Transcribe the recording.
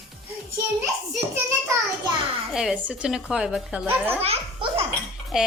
Şimdi sütünü koyacağız. Evet, sütünü koy bakalım. Ne kadar? Bu kadar.